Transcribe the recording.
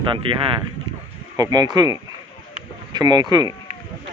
ตอนตี 5 6 โมงครึ่ง ชั่วโมงครึ่ง